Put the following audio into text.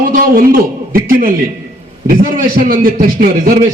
ಯಾವುದೋ ಒಂದು ದಿಕ್ಕಿನಲ್ಲಿ ರಿಸರ್ವೇಶನ್ ಅಂದಿದ ತಕ್ಷಣ ರಿಸರ್ವೇಶನ್.